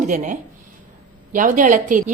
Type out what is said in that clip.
ಇದ್ದೇನೆ. ಯಾವುದೇ ಅಳತೆ.